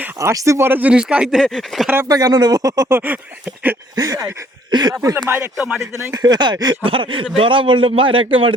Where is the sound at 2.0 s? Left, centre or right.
Right.